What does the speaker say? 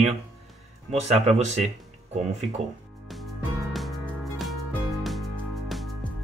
Mostrar para você como ficou.